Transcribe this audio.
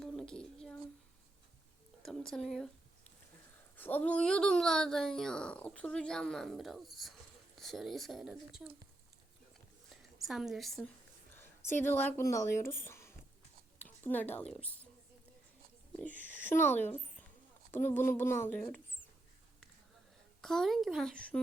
Bunu giyeceğim. Tamam, sen uyu. Uf, abla uyuyordum zaten ya. Oturacağım ben biraz. Dışarıyı seyredeceğim. Sen bilirsin. Seed olarak bunu da alıyoruz. Bunları da alıyoruz. Şunu alıyoruz. Bunu, bunu, bunu alıyoruz. Kahverengi. Ha, şunu.